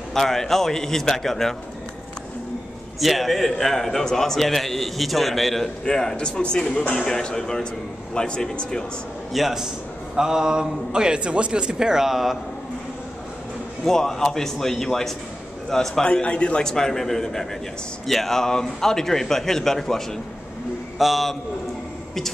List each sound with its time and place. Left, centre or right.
0.1 s a man's voice: centre
3.0 s a man's voice: centre
5.9 s speech: centre
7.0 s a man's voice: centre
9.3 s a man's voice: centre
13.8 s a man's voice: centre
16.6 s a man's voice: centre
21.0 s a man's voice: centre